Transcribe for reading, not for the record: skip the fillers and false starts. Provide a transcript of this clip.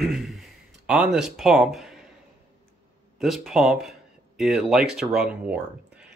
On this pump, it likes to run warm.